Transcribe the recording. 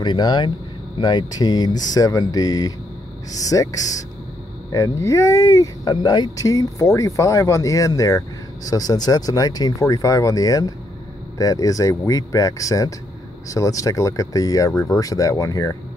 1976, and yay, a 1945 on the end there. So since that's a 1945 on the end, that is a Wheatback cent. So let's take a look at the reverse of that one here.